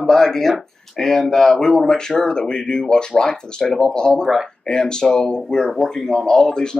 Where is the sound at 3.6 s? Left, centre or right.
Centre.